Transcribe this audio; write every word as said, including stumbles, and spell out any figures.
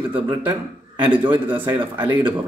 With Britain and joined the side of Allied power.